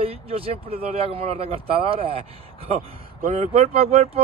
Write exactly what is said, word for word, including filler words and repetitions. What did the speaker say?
Yo siempre torea como los recortadores, con, con el cuerpo a cuerpo.